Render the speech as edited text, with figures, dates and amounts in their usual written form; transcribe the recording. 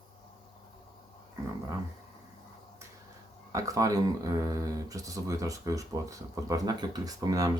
Dobra. Akwarium przystosowuję troszkę już pod barwniaki, o których wspominałem.